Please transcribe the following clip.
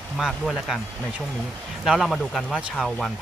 มากด้วยแล้วกันในช่วงนี้ แล้วเรามาดูกันว่าชาววัน